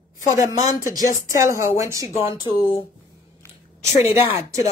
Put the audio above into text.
For the man to just tell her when she gone to Trinidad, to the